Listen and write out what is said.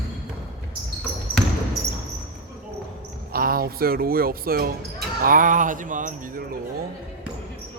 아, 없어요. Low에 없어요. 아, 하지만 middle로.